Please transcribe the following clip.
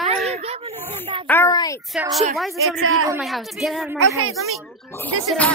All right. So Shoot, why is there so many people in my house? Get out of my house. Okay, let me. This is.